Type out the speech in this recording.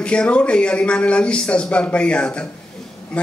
Chiarore gli rimane la vista sbarbaiata, ma.